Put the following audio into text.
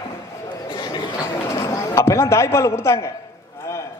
அப்பெல்லாம் தாய்ப்பால் கொடுத்தாங்க.